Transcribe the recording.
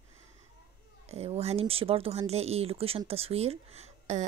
وهنمشي برضو هنلاقي location تصوير.